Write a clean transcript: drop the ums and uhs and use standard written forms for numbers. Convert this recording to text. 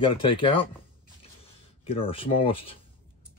Got to take out, get our smallest.